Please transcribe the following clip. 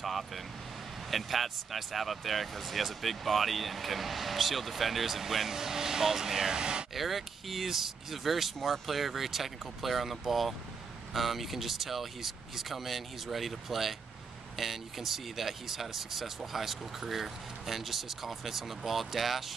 Top, and Pat's nice to have up there because he has a big body and can shield defenders and win balls in the air. Eric, he's a very smart player, very technical player on the ball. You can just tell he's come in, he's ready to play, and you can see that he's had a successful high school career and just his confidence on the ball. Dash.